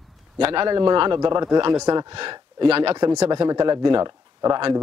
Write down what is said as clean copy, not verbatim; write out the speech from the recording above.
يعني أنا لما أنا تضررت أنا السنة يعني أكثر من 7 8000 دينار راح عند.